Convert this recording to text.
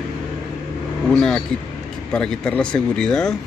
Una aquí para quitar la seguridad.